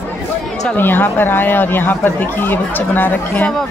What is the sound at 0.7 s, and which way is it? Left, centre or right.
A woman's voice, left.